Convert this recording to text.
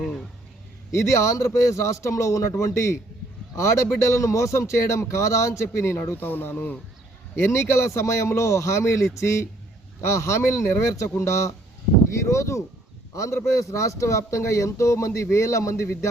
ఇది ఆంధ్రప్రదేశ్ రాష్ట్రంలో ఉన్నటువంటి ఆడబిడ్డలను మోసం చేయడం కాదా అని చెప్పి నేను అడుగుతా ఉన్నాను. ఎన్నికల సమయంలో హామీలు ఇచ్చి ఆ హామీలు నెరవేర్చకుండా ఈరోజు ఆంధ్రప్రదేశ్ రాష్ట్ర వ్యాప్తంగా ఎంతోమంది వేల మంది.